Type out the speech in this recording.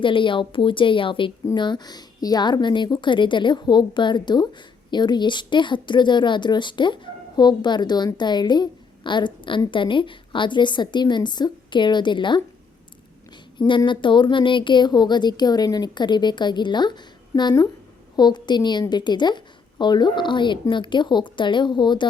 ಯಾವ ಪೂಜೆ, ಯಾವ ಯಜ್ಞ, ಯಾರ ಮನೆಗೂ ಕರೀದಲೇ ಹೋಗಬಾರ್ದು. ಇವರು ಎಷ್ಟೇ ಹತ್ತಿರದವರಾದರೂ ಅಷ್ಟೇ ಹೋಗಬಾರ್ದು ಅಂತ ಹೇಳಿ ಅಂತಾನೆ. ಆದರೆ ಸತಿ ಮನಸ್ಸು ಕೇಳೋದಿಲ್ಲ. ನನ್ನ ತವ್ರ ಮನೆಗೆ ಹೋಗೋದಕ್ಕೆ ಅವರೇ ನನಗೆ ಕರಿಬೇಕಾಗಿಲ್ಲ, ನಾನು ಹೋಗ್ತೀನಿ ಅಂದ್ಬಿಟ್ಟಿದೆ. ಅವಳು ಆ ಯಜ್ಞಕ್ಕೆ ಹೋಗ್ತಾಳೆ. ಹೋದ.